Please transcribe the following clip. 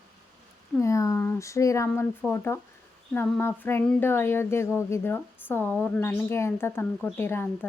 ಶ್ರೀರಾಮನ ಫೋಟೋ. ನಮ್ಮ ಫ್ರೆಂಡ್ ಅಯೋಧ್ಯೆಗೆ ಹೋಗಿದ್ದರು, ಸೊ ಅವ್ರು ನನಗೆ ಅಂತ ತಂದುಕೊಟ್ಟಿರೋ ಅಂಥದ್ದು.